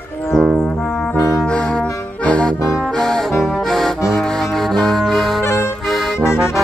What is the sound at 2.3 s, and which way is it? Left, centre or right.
Brass instrument, centre.